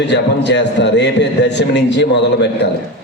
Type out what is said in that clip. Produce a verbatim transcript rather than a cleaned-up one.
జపం చేస్తా. రేపే దశమి నుంచి మొదలు పెట్టాలి.